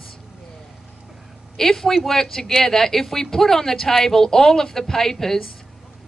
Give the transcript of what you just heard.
If we work together, if we put on the table all of the papers,